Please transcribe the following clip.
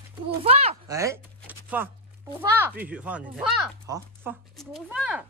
不放。哎，放。不放。必须放进去。不放。好，放。不放。